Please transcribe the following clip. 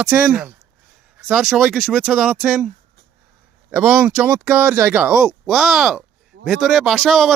আছেন স্যার, সবাইকে শুভেচ্ছা জানাচ্ছেন এবং চমৎকার জায়গা। ও ওয়াও, ভেতরে বাসাও আবার।